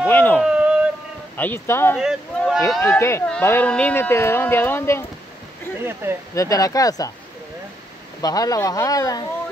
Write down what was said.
Bueno, ahí está. ¿Y qué? ¿Va a haber un límite de dónde a dónde? Desde la casa. Bajar la bajada.